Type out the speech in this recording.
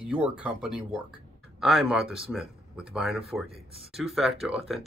Your company work. I'm Arthur Smith with Viner Forgates. Two-factor authentication.